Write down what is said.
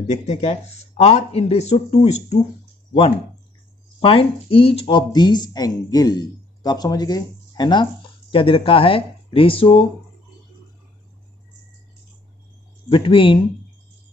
देखते हैं क्या है। Are in ratio 2:1, find each of these angle. तो आप समझ गए है ना, क्या दे रखा है, रेशो बिटवीन।